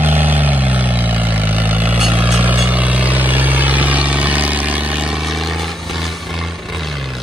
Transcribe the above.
(no speech)